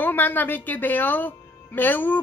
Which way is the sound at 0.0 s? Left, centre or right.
Left.